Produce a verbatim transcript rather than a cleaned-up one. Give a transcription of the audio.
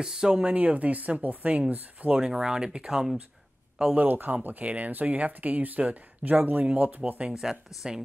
So many of these simple things floating around, it becomes a little complicated, and so you have to get used to juggling multiple things at the same